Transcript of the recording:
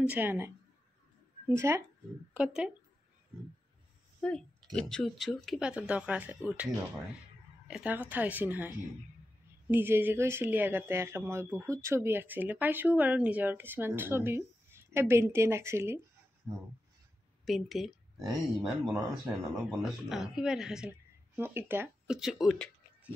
শুনছা নাই? শুনছা? কতে ঐ, উঠছো উঠছো, কিবা এটা দৰকাৰ আছে, উঠ। এটা কথা হৈছে নহয়, নিজে যে কৈছিলি আগতে মই বহুত ছবি আঁকিছিলো, পাইছো বাৰু নিজৰ কিছুমান ছবি। এই বেণ্টেন আঁকিছিলি, বেণ্টেন। এই ইমান বনোৱা নাছিলে, অলপ বনাইছিলো। কিবা দেখাইছিল মোক। এতিয়া উঠছো, উঠ।